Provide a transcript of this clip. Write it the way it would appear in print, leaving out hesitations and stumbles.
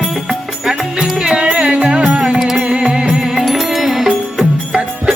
கண்ணுக்கு அழகாக.